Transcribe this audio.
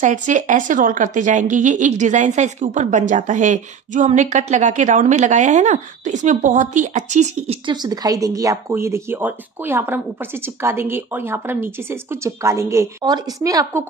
Side से ऐसे role करते जाएंगे। ये एक डिजाइन सा इसके ऊपर बन जाता है जो हमने कट लगा के राउंड में लगाया है ना, तो इसमें बहुत ही अच्छी सी स्ट्रिप्स दिखाई देंगी आपको। ये देखिए, और इसको यहाँ पर हम ऊपर से चिपका देंगे और यहाँ पर हम नीचे से इसको चिपका लेंगे। और इसमें आपको